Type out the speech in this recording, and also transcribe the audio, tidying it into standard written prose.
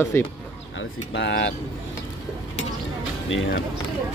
10 อันละ10 บาท นี่ครับ